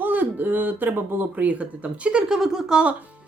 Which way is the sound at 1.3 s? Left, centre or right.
Right.